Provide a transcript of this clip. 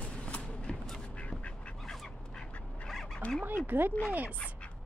Oh my goodness.